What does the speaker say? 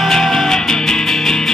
(no speech)